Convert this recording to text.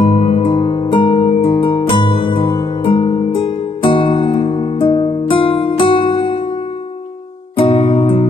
(no speech)